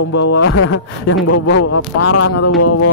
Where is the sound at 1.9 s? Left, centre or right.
Left.